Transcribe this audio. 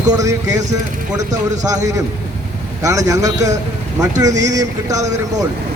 കോടതിയിൽ കേസ് കൊടുത്ത ഒരു സാഹചര്യം, കാരണം ഞങ്ങൾക്ക് മറ്റൊരു നീതിയും കിട്ടാതെ വരുമ്പോൾ.